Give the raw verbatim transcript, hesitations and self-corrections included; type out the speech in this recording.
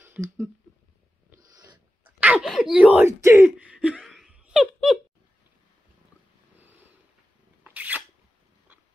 Ah, jaj, ti!